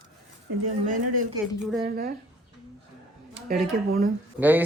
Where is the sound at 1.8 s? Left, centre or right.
Right.